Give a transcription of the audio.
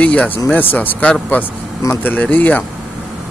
Sillas, mesas, carpas, mantelería.